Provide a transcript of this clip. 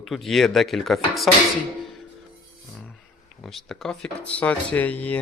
Тут є декілька фіксацій. Ось така фіксація є.